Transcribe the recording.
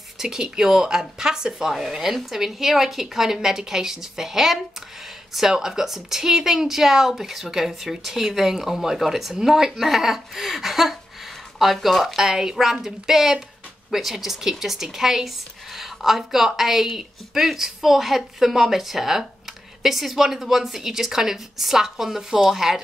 To keep your pacifier in. So in here I keep kind of medications for him. So I've got some teething gel because we're going through teething. Oh my god, it's a nightmare. I've got a random bib, which I just keep just in case. I've got a Boots forehead thermometer. This is one of the ones that you just kind of slap on the forehead.